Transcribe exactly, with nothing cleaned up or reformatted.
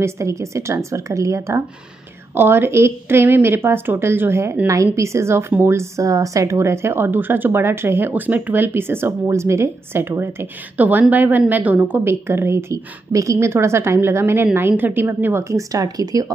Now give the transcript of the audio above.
इस तरीके से ट्रांसफ़र कर लिया था। और एक ट्रे में मेरे पास टोटल जो है nine pieces of moulds set हो रहे थे और दूसरा जो बड़ा ट्रे है उसमें twelve pieces of moulds मेरे सेट हो रहे थे। तो one by one मैं दोनों को बेक कर रही थी। बेकिंग में थोड़ा सा टाइम लगा। मैंने नाइन थर्टी में अपनी वर्किंग स्टार्ट की थी।